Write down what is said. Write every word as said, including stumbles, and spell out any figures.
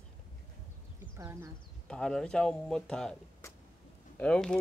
Ipantaro. Ipantaro cyangwa umumotari. Rero.